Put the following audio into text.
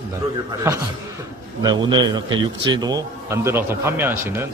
네. 그러길 바라야죠. 네, 오늘 이렇게 육지도 만들어서 판매하시는.